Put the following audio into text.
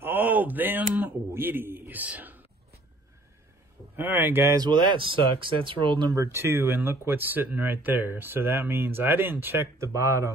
All them Wheaties. All right, guys, well, that sucks. That's roll number 2, and look what's sitting right there. So that means I didn't check the bottom.